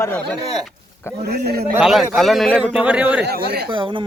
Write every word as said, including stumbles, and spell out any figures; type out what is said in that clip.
ಕಲ ಕಲನೆಲ್ಲೇ ಬಿಟ್ಟು. ಅವನ.